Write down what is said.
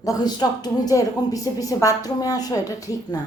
দেখো স্টক, তুমি যে এরকম পিছে পিছে বাথরুমে আসো এটা ঠিক না।